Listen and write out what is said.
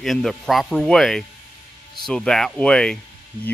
In the proper way, so that way you